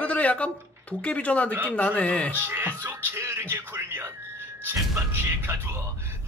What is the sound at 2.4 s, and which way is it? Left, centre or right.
Speech, right.